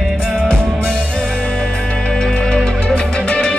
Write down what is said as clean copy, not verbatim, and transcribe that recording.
Away.